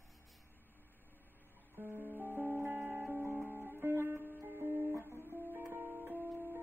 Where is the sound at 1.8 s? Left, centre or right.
Right.